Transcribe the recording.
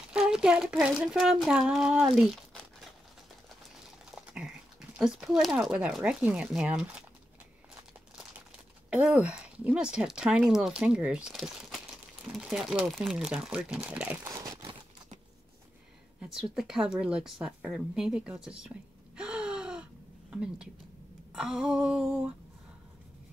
I got a present from Dolly. All right, let's pull it out without wrecking it, ma'am. Oh, you must have tiny little fingers, because my fat little fingers aren't working today. That's what the cover looks like. Or maybe it goes this way. I'm going to do... Oh.